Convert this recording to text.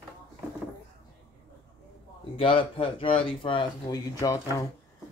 You gotta pat dry these fries before you drop them.